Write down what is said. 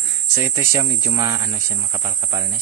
So ito siya medyo maano siya, makapal-kapal na.